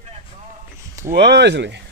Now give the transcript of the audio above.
O Ângelo.